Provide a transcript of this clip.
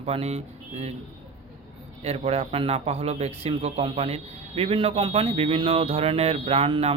Company, এরপরে আপনার নাপা হলো বেক্সিমকো কোম্পানির। বিভিন্ন কোম্পানি বিভিন্ন ধরনের ব্র্যান্ড নাম।